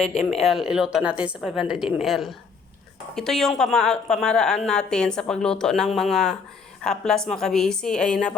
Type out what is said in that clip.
Ml. Iluto natin sa 500 ml. Ito yung pamaraan natin sa pagluto ng mga haplas, mga kabisi. Ay.